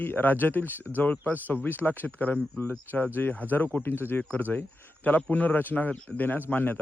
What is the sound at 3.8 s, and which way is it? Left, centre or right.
Speech, left.